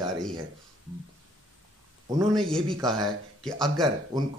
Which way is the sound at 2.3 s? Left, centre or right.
Centre.